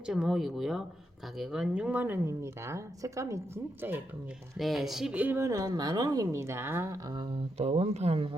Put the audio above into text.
5이고요. 가격은 6만원입니다. 색감이 진짜 예쁩니다. 네, 11번은 만홍입니다. 또 원판.